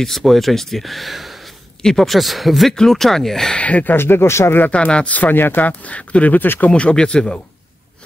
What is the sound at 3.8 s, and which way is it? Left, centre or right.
Speech, left.